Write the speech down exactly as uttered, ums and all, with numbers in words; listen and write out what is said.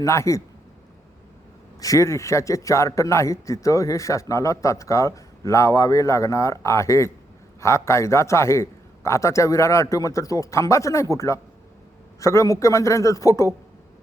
नाहीत, share रिक्षाचे chart नाहीत, तिथं हे शासनाला तात्काळ लावावे लागणार आहेत. हा कायदाच आहे. आता त्या विरार आर टी ओमध्ये तर तो थांबाच नाही कुठला, सगळं मुख्यमंत्र्यांचाच फोटो.